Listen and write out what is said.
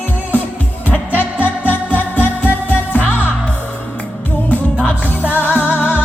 아짜짜짜짜짜짜짜짜 용궁 갑시다.